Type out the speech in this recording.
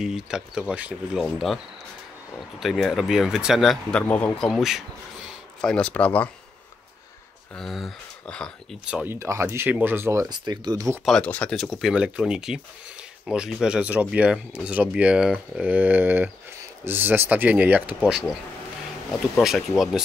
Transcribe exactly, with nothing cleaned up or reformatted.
I tak to właśnie wygląda. O, tutaj robiłem wycenę darmową komuś. Fajna sprawa. E, aha, i co? I, aha, dzisiaj może z, z tych dwóch palet ostatnio, co kupiłem elektroniki, możliwe, że zrobię, zrobię yy, zestawienie, jak to poszło. A tu proszę, jaki ładny.